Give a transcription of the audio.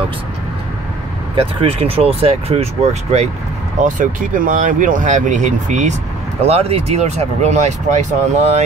Got the cruise control set, cruise works great. Also, keep in mind, we don't have any hidden fees. A lot of these dealers have a real nice price online.